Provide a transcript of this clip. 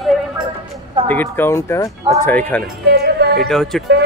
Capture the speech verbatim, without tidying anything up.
Ticket counter, আচ্ছা এখানে এটা হচ্ছে।